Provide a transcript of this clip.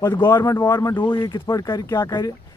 پَتہٕ گورمٮ۪نٛٹ وارمٮ۪نٛٹ ہُہ یہِ کِتھ پٲٹھۍ کَرِ، کیٛاہ کَرِ۔